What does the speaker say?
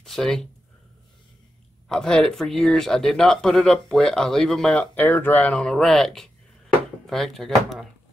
See? I've had it for years. I did not put it up wet. I leave them out air drying on a rack. In fact, I got my